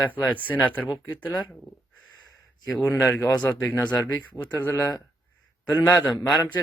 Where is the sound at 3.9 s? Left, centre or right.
Left.